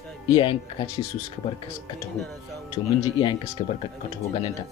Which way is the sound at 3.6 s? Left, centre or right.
Left.